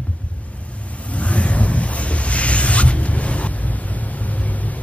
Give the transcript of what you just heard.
(no speech)